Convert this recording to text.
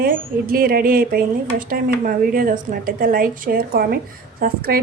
Idli ready అయిపోయింది. First time మీరు మా వీడియో చూస్తున్నట్టయితే like, share, comment, subscribe.